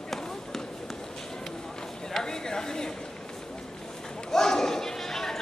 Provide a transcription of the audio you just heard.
楽に。